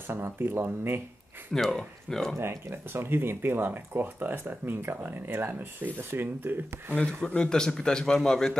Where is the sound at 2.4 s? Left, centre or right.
Right.